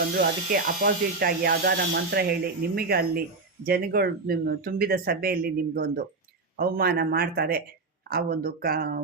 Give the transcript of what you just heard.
ಬಂದರು ಅದಕ್ಕೆ ಅಪಾಸಿಟಾಗಿ ಯಾವ್ದಾರ ಮಂತ್ರ ಹೇಳಿ ನಿಮಗೆ ಅಲ್ಲಿ ಜನಗಳು ನಿಮ್ಮ ತುಂಬಿದ ಸಭೆಯಲ್ಲಿ ನಿಮಗೊಂದು ಅವಮಾನ ಮಾಡ್ತಾರೆ. ಆ ಒಂದು.